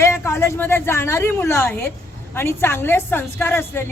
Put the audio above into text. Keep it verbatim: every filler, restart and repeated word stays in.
या कॉलेजमध्ये जाणारी मुलं आहेत आणि चांगले संस्कार असलेली.